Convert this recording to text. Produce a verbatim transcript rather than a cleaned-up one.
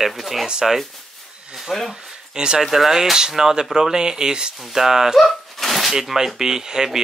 Everything inside. Inside the luggage. Now the problem is that it might be heavy.